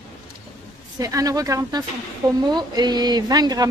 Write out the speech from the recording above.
C'est 1,49 € en promo et 20 grammes.